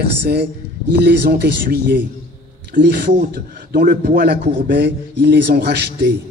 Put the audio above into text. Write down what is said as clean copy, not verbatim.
Versait, ils les ont essuyées. Les fautes dont le poids la courbait, ils les ont rachetées.